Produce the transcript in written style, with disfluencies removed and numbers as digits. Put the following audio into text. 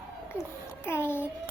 Good night.